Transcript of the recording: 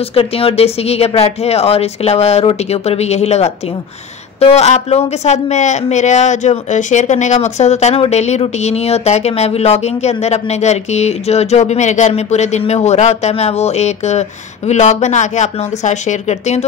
Use करती हूँ और देसी घी के पराठे, और इसके अलावा रोटी के ऊपर भी यही लगाती हूँ। तो आप लोगों के साथ मैं मेरा जो शेयर करने का मकसद होता है ना, वो डेली रूटीन ही होता है कि मैं व्लॉगिंग के अंदर अपने घर की जो भी मेरे घर में पूरे दिन में हो रहा होता है, मैं वो एक व्लॉग बना के आप लोगों के साथ शेयर करती हूँ। तो।